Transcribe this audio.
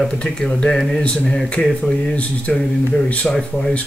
Particular Dan is and how careful he is. He's doing it in a very safe way. He's